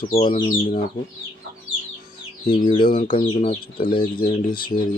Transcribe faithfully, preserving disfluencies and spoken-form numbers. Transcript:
తెలుసుకోవాలని ఉంది నాకు. ఈ వీడియో కనుక మీకు నచ్చితే లైక్ చేయండి, షేర్.